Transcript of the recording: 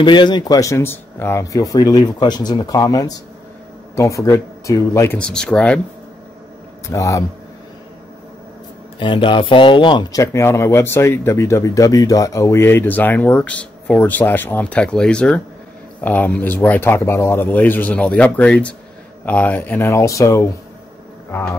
Anybody has any questions, feel free to leave questions in the comments. Don't forget to like and subscribe. And follow along. Check me out on my website, www.oeadesignworks/OmtechLaser, is where I talk about a lot of the lasers and all the upgrades. And then also